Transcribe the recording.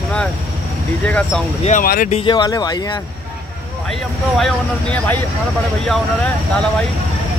सुना डीजे का साउंड, ये हमारे डीजे वाले भाई हैं। भाई हम तो भाई ओनर नहीं है भाई, हमारे बड़े भैया ओनर है लाला भाई।